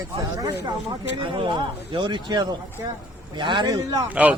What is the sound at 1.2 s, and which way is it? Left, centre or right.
Speech, right.